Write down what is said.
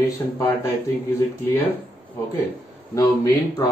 Part, I think, is it clear? Okay. Now main problem.